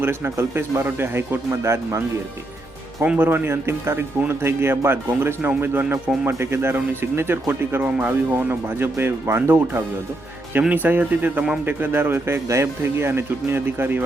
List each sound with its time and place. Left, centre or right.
0.0 s speech: right
3.0 s speech: right
10.6 s speech: right